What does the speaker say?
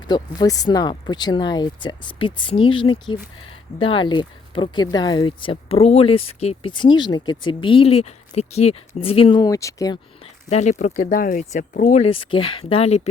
То весна починається з підсніжників, далі прокидаються проліски. Підсніжники – це білі такі дзвіночки. Далі прокидаються проліски, далі.